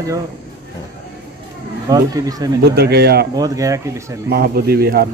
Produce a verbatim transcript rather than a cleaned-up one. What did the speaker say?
जो बौद्ध के विषय में, बुद्ध गया, बोध गया के विषय में, महाबोधि विहार।